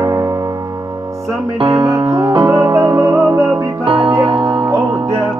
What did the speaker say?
Samede makoma ba mo ba bi padia. Oh, the.